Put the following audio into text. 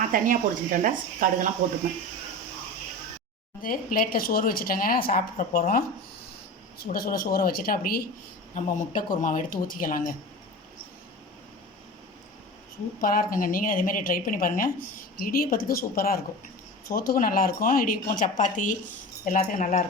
நான் தனியாக பொரிச்சுக்கிட்டேன்டா, கடுகெல்லாம் போட்டுப்பேன். வந்து பிளேட்டில் சோறு வச்சுட்டேங்க, சாப்பிட போகிறோம். சுட சுட சோறை வச்சுட்டு அப்படி நம்ம முட்டை குருமாவை எடுத்து ஊற்றிக்கலாங்க. சூப்பராக இருக்குங்க. நீங்களும் இதேமாரி ட்ரை பண்ணி பாருங்கள். இடியப்பத்துக்கு சூப்பராக இருக்கும், சோத்துக்கும் நல்லாயிருக்கும், இடியப்பம் சப்பாத்தி எல்லாத்துக்கும் நல்லாயிருக்கும்.